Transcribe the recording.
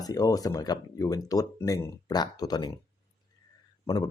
ซิโอเสมอกับยูเวนตุส1-1มาดู